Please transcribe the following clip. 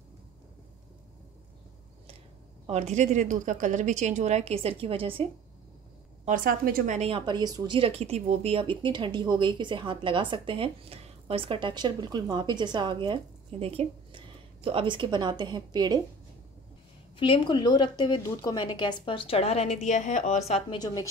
और धीरे धीरे दूध का कलर भी चेंज हो रहा है केसर की वजह से। और साथ में जो मैंने यहाँ पर ये सूजी रखी थी वो भी अब इतनी ठंडी हो गई कि इसे हाथ लगा सकते हैं और इसका टेक्सचर बिल्कुल वहाँ पे जैसा आ गया है, ये देखिए। तो अब इसके बनाते हैं पेड़े। फ्लेम को लो रखते हुए दूध को मैंने गैस पर चढ़ा रहने दिया है और साथ में जो मिक्सचर